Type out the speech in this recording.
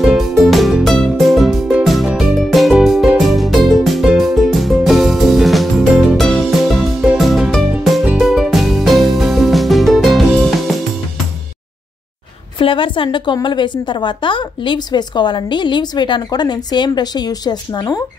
Flowers and కొమ్మలు వేసిన తర్వాత లీవ్స్ వేసుకోవాలండి. లీవ్స్ వేయడానికి కూడా నేను same brush use చేస్తున్నాను.